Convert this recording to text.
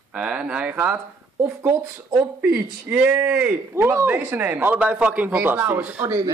En hij gaat of kots of peach. Yay! Je mag deze nemen. Allebei fucking fantastisch. Oh, nee.